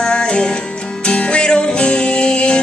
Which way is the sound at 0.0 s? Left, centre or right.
Left.